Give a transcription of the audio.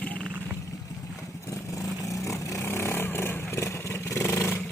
(no speech)